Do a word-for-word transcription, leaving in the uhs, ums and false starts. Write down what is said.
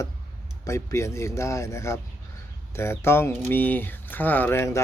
ไปเปลี่ยนเองได้นะครับ แต่ต้องมีค่าแรงดัน